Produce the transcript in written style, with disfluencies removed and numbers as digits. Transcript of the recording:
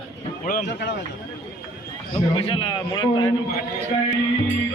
मुळम नको, कशाला मुळात आहे ना.